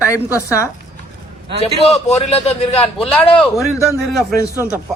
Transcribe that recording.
టైంకి వస్తా. చెప్పు, పోరీలతో తిరగాను బుల్లాడు. పోరీలతో తిరిగా, ఫ్రెండ్స్ తో తప్ప.